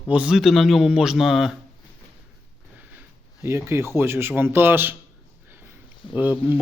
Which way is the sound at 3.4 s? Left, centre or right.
Right.